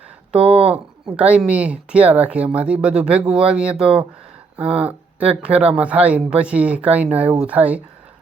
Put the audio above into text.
તો કાયમી થયા રાખે. એમાંથી બધું ભેગું વાવીએ તો એક ફેરામાં થાય ને પછી કાંઈ ના એવું થાય.